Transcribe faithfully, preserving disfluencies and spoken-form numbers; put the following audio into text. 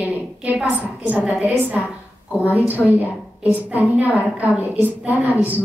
¿Qué pasa? Que Santa Teresa, como ha dicho ella, es tan inabarcable, es tan abismal.